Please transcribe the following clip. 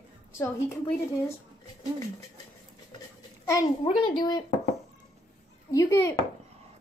So he completed his. And we're gonna do it. You get.